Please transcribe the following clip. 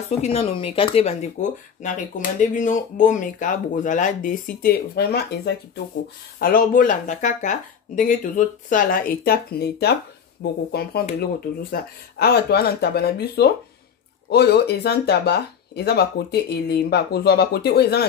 Soki nano omeka te, bandeko, na recommander bino bomeka, bokozala déçus te. Vraiment eza kitoko. Alors bolanda kaka ndenge tozosala étape na étape, bokocomprendre eloko tozosala. Awa toza na ntaba na biso. Oyo eza ntaba, eza bakote elemba, kozwa bakote oyo eza na.